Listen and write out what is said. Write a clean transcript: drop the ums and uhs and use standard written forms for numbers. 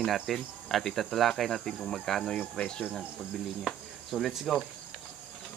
Natin at itatalakay natin kung magkano yung presyo ng pagbili niya. So let's go!